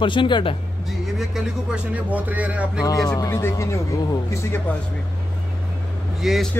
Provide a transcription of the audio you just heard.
Persian cat है जी, ये भी एक कैलिको पर्शियन है, बहुत रेयर है, आपने कभी ऐसी बिल्ली देखी नहीं होगी किसी के पास भी। ये इसके।